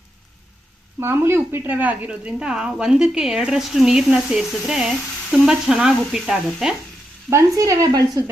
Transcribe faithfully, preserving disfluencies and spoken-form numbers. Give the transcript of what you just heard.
ಮಾಮೂಲಿ ಉಪ್ಪಿಟ್ಟು ರವೆ ಆಗಿರೋದ್ರಿಂದ ಒಂದಕ್ಕೆ ಎರಡರಷ್ಟು ನೀರನ್ನ ಸೇರಿಸಿದ್ರೆ ತುಂಬ ಚೆನ್ನಾಗಿ ಉಪ್ಪಿಟ್ಟಾಗುತ್ತೆ. ಬನ್ಸಿ ರವೆ ಬಳಸೋದು.